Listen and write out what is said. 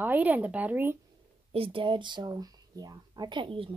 And the battery is dead, so yeah, I can't use my